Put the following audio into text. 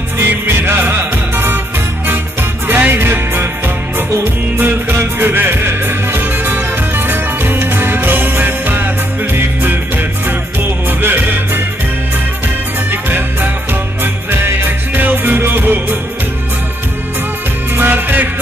Die middag. Jij hebt me van de ondergang gered. De droom werd waar, mijn liefde werd geboren. Ik werd daar van mijn vrijheid snel beroofd. Maar echt.